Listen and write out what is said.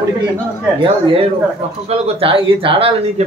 ఒక్కొక్కరికి ఈ తేడాలని.